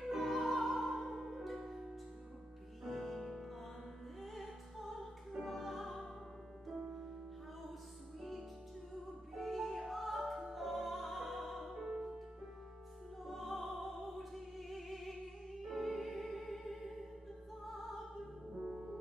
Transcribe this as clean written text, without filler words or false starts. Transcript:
Cloud, to be a little cloud. How sweet to be a cloud, floating in the blue.